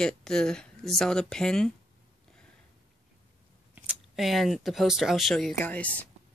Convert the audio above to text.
Get the Zelda pin and the poster I'll show you guys.